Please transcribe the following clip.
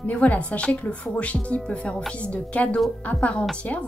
Mais voilà, sachez que le furoshiki peut faire office de cadeau à part entière.